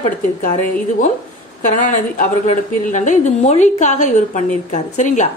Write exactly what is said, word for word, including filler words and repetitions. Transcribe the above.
படுத்திருக்காரு. இதுவும் கருணாநிதி அவர்களோட பீரியட் நடந்த இது மொழிக்காக இவர் பண்ணியிருக்காரு. சரிங்களா?